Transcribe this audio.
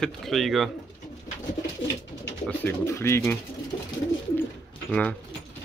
Fit kriege, dass sie gut fliegen. Ne?